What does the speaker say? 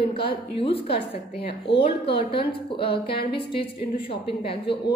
इनका यूज़ कर सकते हैं। Old curtains can be stitched into shopping bag. जो।